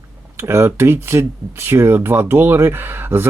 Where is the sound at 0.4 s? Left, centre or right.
Right.